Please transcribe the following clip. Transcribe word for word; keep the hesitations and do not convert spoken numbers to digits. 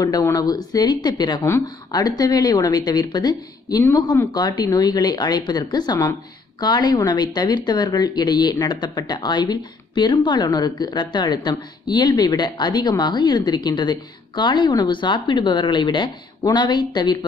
கொண்ட உணவு செரித்த பிறகும் அடுத்த வேளை உணவை தவிர்ப்பது இன்முகம் காட்டி நோய்களை அழைப்பதற்கு சமம். காலை உணவை தவிர்த்தவர்கள் இடையே நடத்தப்பட்ட ஆய்வில் பெரும்பாலானோருக்கு இரத்த அழுத்தம் இயல்பை விட அதிகமாக இருந்திருக்கின்றது. காலை உணவு சாப்பிடுபவர்களை விட உணவை தவிர்ப்ப.